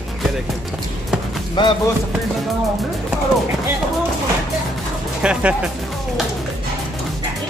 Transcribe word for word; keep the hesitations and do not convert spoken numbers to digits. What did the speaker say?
ये देखें, मैं बहुत स्पीड लगा रहा हूँ, मारो।